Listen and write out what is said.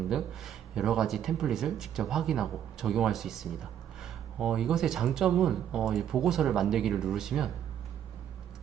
등 여러 가지 템플릿을 직접 확인하고 적용할 수 있습니다. 이것의 장점은 이 보고서를 만들기를 누르시면